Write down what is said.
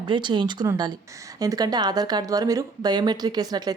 Update చేయించుకుని ఉండాలి. ఎందుకంటే ఆధార్ కార్డు ద్వారా మీరు బయోమెట్రిక్ వేసినట్లయితే.